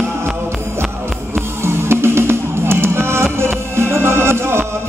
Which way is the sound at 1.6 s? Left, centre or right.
Right.